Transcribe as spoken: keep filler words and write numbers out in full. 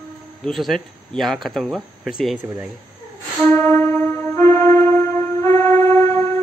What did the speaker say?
दूसरा सेट यहाँ ख़त्म हुआ, फिर से यहीं से बजाएंगे।